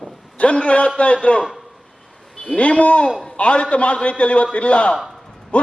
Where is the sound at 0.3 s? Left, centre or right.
Left.